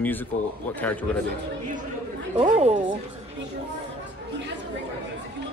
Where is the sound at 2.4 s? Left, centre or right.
Right.